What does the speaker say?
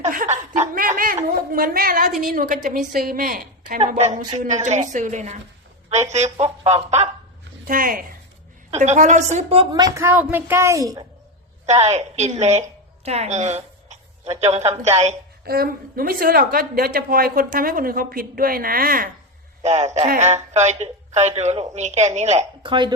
ที่แม่หนูเหมือนแม่แล้วทีนี้หนูก็จะไม่ซื้อแม่ ใครมาบอกหนูซื้อหนูจะไม่ซื้อเลยนะ ไปซื้อปุ๊บออกปั๊บ ใช่ แต่พอเราซื้อปุ๊บไม่เข้าไม่ใกล้ ใช่ผิดเลย ใช่ อืมจงทำใจ เออหนูไม่ซื้อหรอกก็เดี๋ยวจะพลอยคนทำให้คนอื่นเขาผิดด้วยนะ จ้าจ้า ใช่ อ่ะคอยดูคอยดูลูกมีแค่นี้แหละ คอยดู